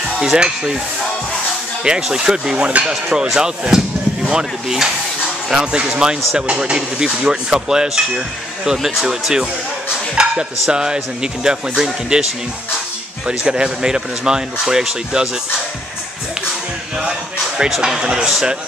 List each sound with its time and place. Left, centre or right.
0.2 s speech: centre
1.9 s speech: centre
10.2 s dishes: centre
10.7 s speech: centre
13.3 s speech: centre
17.6 s speech: centre